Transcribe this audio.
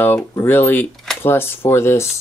So really, plus for this